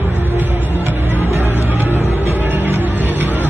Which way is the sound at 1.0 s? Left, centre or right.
Right.